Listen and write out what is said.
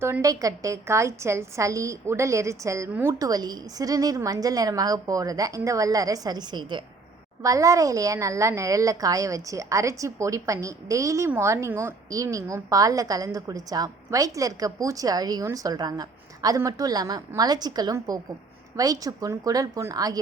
தொண்டைக்கட்டு, காய்ச்சல், சளி, உடல் எரிச்சல், மூட்டு வலி, சிறுநீர் மஞ்சள் நிறமாக போகிறத இந்த வல்லாரை சரி செய்யுது. வல்லாரை இலையை நல்லா நிழலில் காய வச்சு அரைச்சி பொடி பண்ணி டெய்லி மார்னிங்கும் ஈவினிங்கும் பாலில் கலந்து குடித்தா வயிற்றில் இருக்க பூச்சி அழியும்னு சொல்கிறாங்க. அது மட்டும் இல்லாமல் மலச்சிக்கலும் போக்கும். வயிற்றுப்புண், குடல் புண் ஆகிய.